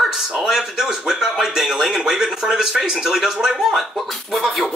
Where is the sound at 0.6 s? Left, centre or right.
Centre.